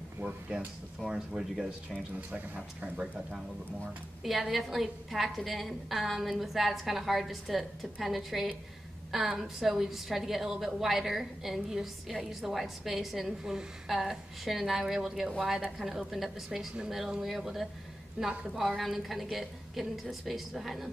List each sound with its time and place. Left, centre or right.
0.2 s speech: right
1.0 s speech: centre
1.4 s a woman's voice: centre
2.3 s speech: right
4.2 s a woman's voice: centre
18.2 s speech: centre
18.6 s a woman's voice: centre